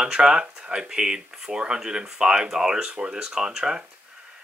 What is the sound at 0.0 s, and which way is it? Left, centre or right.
Speech, centre.